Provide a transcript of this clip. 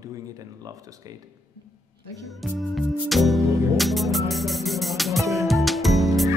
Doing it and love to skate. Thank you.